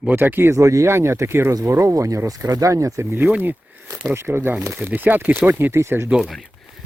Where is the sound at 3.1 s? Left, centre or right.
Right.